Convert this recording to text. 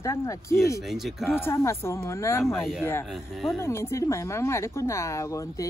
Ng'aki Yes, na inche ndoche amasomo namaya. Namaya, ehe. Bono ng'encho eri my mama are konya.